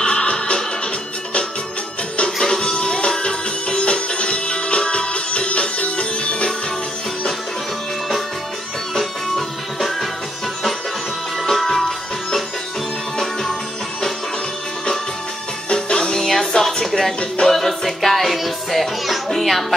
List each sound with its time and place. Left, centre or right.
0.0 s music: left
2.3 s music: centre
2.7 s music: left
8.9 s music: centre
11.4 s music: centre
13.2 s music: centre
15.7 s music: left
16.2 s music: centre